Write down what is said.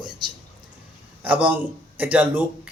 হয়েছে এবং এটা লোক।